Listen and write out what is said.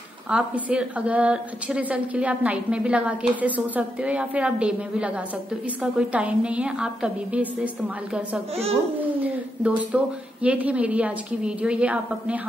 आप इसे अगर अच्छे रिजल्ट के लिए आप नाइट में भी लगा के इसे सो सकते हो या फिर आप डे में भी लगा सकते हो, इसका कोई टाइम नहीं है, आप कभी भी इसे इस्तेमाल कर सकते हो। दोस्तों ये थी मेरी आज की वीडियो। ये आप अपने